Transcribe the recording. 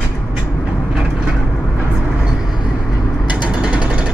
(no speech)